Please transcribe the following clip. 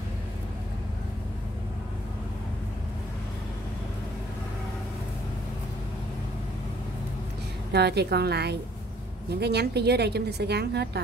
Rồi thì còn lại những cái nhánh phía dưới đây chúng ta sẽ gắn hết vào.